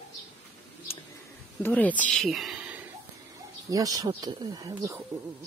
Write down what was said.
До речі, я ж от.